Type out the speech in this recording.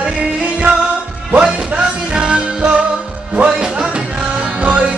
Cariño, voy caminando, voy caminando.